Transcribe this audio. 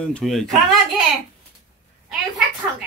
줘야지. 강하게! 엠팩하게.